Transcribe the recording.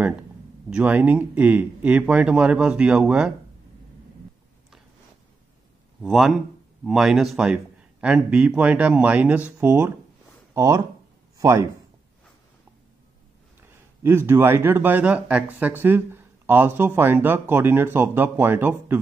Joining A point हमारे पास दिया हुआ है 1 -5 and B point है -4 और 5 is divided by the x axis. Also find the coordinates of the point of.